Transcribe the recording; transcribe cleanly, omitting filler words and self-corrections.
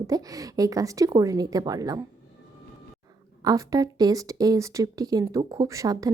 এই কাজটি করে নিতে পারলাম। আফটার টেস্ট এই স্ট্রিপটি কিন্তু খুব সাবধানে।